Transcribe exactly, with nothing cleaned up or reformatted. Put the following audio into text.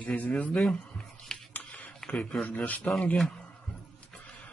Две звезды, крепеж для штанги.